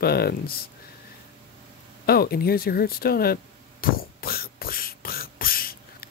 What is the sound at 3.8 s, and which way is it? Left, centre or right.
Beatboxing, left.